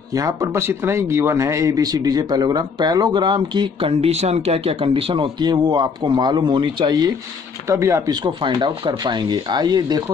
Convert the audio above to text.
यहाँ पर बस इतना ही गिवन है, ABCD parallelogram. Parallelogram की कंडीशन, क्या क्या कंडीशन होती है वो आपको मालूम होनी चाहिए, तभी आप इसको फाइंड आउट कर पाएंगे। आइए देखो।